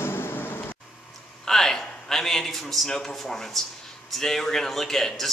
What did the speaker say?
Hi, I'm Andy from Snow Performance. Today we're going to look at